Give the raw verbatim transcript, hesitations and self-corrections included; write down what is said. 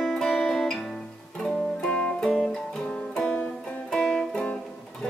(no speech)